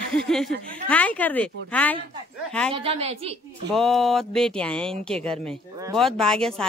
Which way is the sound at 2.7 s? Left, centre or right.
Centre.